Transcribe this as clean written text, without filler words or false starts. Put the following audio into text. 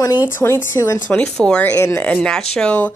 20, 22, and 24 in a natural